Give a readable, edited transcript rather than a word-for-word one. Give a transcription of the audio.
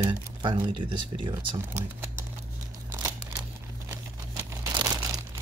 Finally do this video at some point.